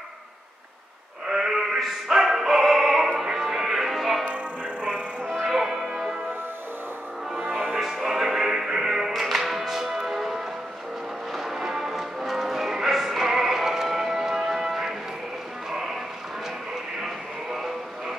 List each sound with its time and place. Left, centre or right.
1.3 s a sound: centre
1.8 s opera: centre
3.2 s music: centre
4.2 s music: right
5.2 s music: centre
5.5 s music: centre
7.8 s music: centre
17.0 s a sound: centre